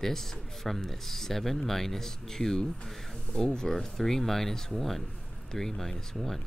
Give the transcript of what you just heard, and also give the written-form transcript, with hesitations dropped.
This from this. 7 minus 2 over 3 minus 1. 3 minus 1.